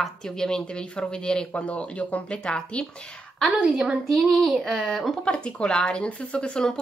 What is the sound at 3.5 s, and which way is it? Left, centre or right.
Speech, centre.